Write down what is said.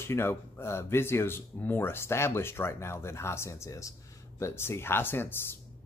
You know, Vizio's more established right now than Hisense is. But see, Hisense.